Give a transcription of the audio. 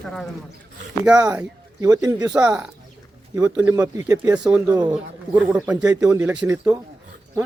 ಈಗ ಇವತ್ತಿನ ದಿವಸ ಇವತ್ತು ನಿಮ್ಮ PKPS ಒಂದು ಗುರುಗುಡ ಪಂಚಾಯತಿ ಒಂದು ಎಲೆಕ್ಷನ್ ಇತ್ತು.